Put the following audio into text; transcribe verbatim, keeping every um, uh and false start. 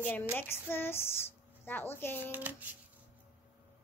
I'm gonna mix this without looking.